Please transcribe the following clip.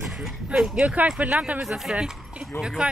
Gökay Pırlanta Müzesi. Yok. Gökay.